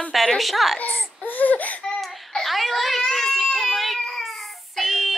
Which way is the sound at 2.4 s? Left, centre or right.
Centre.